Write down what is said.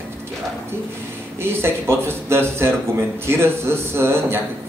Такива работи. И всеки почва да се аргументира с някакви